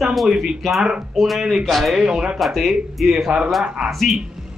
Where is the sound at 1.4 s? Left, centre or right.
Centre.